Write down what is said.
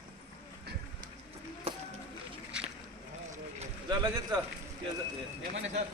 जा लगेच जा.